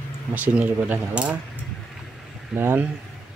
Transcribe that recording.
Mesinnya juga udah nyala dan.